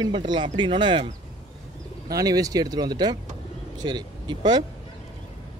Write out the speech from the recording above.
பின்பற்றலாம் அப்படின்னோடனே நானே வேஷ்டி எடுத்துகிட்டு வந்துட்டேன். சரி, இப்போ.